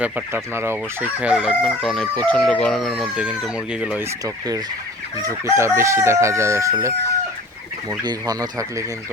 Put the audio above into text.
ব্যাপারটা আপনারা অবশ্যই খেয়াল রাখবেন, কারণ এই প্রচণ্ড গরমের মধ্যে কিন্তু মুরগিগুলো স্ট্রোকের ঝুঁকিটা বেশি দেখা যায়। আসলে মুরগি ঘন থাকলে কিন্তু।